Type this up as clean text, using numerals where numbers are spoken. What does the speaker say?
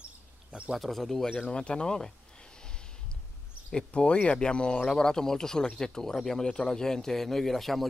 La 482 del 99. E poi abbiamo lavorato molto sull'architettura, abbiamo detto alla gente: noi vi lasciamo.